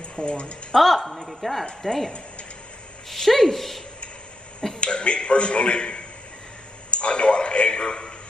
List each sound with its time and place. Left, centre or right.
0.1 s speech: left
0.7 s a woman's voice: centre
4.7 s a man's voice: left